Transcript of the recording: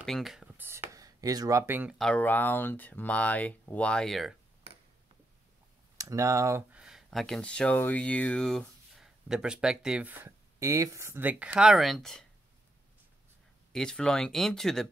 Wrapping around my wire. Now I can show you the perspective if the current is flowing into the